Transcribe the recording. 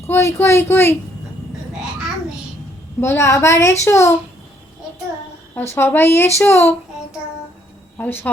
কই কই কই, বলো আবার এসো, সবাই এসো। আর।